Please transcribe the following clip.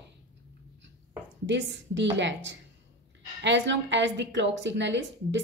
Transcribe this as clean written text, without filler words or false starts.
This D latch, as long as the clock signal is